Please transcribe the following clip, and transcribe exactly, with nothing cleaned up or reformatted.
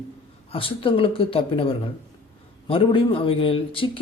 அசுத்தங்களுக்கு தப்பினவர்கள் மறுபடியும் அவைகளில் சிக்கி.